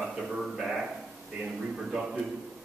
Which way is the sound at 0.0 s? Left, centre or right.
Centre.